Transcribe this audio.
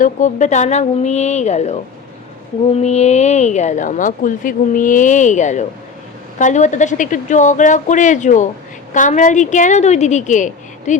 করবে তা না, ঘুমিয়েই গেল, ঘুমিয়েই গেল আমার কুলফি, ঘুমিয়েই গেল। কালুয়া দাদার সাথে একটু ঝগড়া করেছো, কামড়ালি কেন তুই দিদিকে? তুই?